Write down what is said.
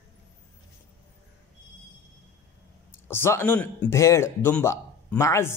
ज़अनुन भेड़ दुम्बा। माज़।